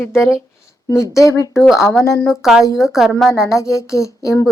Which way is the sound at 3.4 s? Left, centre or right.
Left.